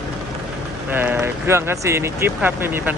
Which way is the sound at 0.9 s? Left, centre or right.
Centre.